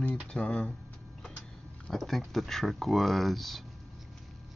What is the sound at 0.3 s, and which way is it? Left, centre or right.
Speech, centre.